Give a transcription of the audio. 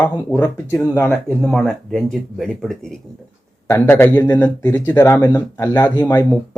ഉറപ്പിച്ചിരുന്നതാണ് എന്നുമാണ് രഞ്ജിത്ത് വെളിപ്പെടുത്തിയിരിക്കുന്നത്. തന്റെ കയ്യിൽ നിന്നും തിരിച്ചു തരാമെന്നും അല്ലാതെയുമായി.